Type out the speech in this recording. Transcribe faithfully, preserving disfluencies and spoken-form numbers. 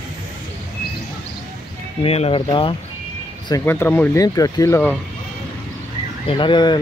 Miren, la verdad se encuentra muy limpio aquí lo, el área de